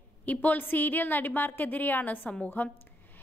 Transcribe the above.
ഇപ്പോൾ സീരിയൽ നടിമാർക്കെതിരെയാണ് സമൂഹം.